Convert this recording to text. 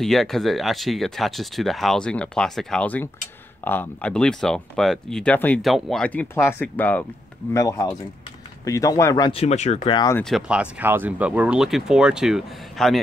Yet, because it actually attaches to the housing, a plastic housing. I believe so, but you definitely don't want, I think plastic metal housing, but you don't want to run too much of your ground into a plastic housing. But we're looking forward to having